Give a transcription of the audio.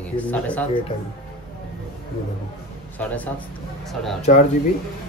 7.5। 8i, ये देखो। 7.5, 8.5। 4 GB।